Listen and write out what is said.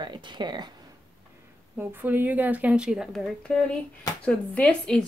Right here. Hopefully you guys can see that very clearly. So this is